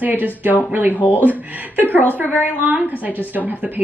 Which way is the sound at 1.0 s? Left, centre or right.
Left.